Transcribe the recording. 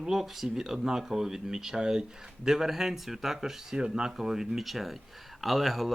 Блок всі однаково відмічають, дивергенцію також всі однаково відмічають. Але